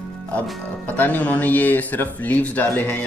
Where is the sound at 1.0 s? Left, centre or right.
Left.